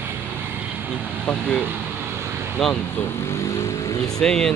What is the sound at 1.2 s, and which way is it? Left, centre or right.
Speech, centre.